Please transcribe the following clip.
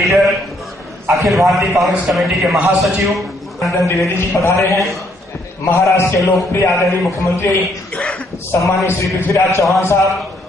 Leader, Akhil Bharatiya Congress committee के महासचिव नंदन द्विवेदी जी पधारे हैं। महाराष्ट्र के लोकप्रिय आदरणीय मुख्यमंत्री सम्मानीय श्री पृथ्वीराज चौहान साहब।